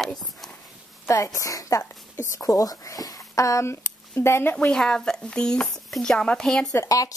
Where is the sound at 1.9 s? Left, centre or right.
Left.